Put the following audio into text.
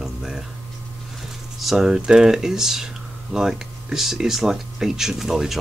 On there. So there is like, this is like ancient knowledge.